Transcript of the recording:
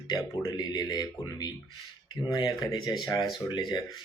त्या पुढं लिहिलेलं आहे कुणबी, किंवा एखाद्याच्या शाळा सोडल्याच्या.